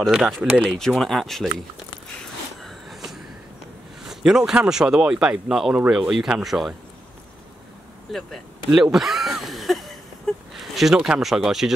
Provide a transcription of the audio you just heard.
Of the dash, but Lily, do you want to actually? You're not camera shy though, are you, babe? No, on a real, are you camera shy? A little bit. A little bit. She's not camera shy, guys. She just